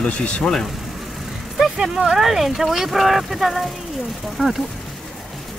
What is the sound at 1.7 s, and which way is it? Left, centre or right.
Speech, centre.